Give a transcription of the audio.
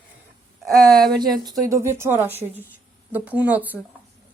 Będziemy tutaj do wieczora siedzieć. Do północy.